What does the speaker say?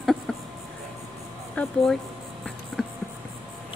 Abort.